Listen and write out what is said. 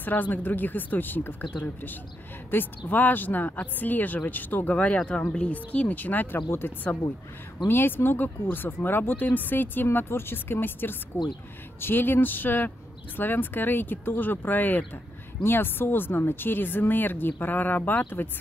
С разных других источников, которые пришли. То есть важно отслеживать, что говорят вам близкие, и начинать работать с собой. У меня есть много курсов, мы работаем с этим на творческой мастерской. Челлендж славянской рейки тоже про это. Неосознанно, через энергии прорабатывать.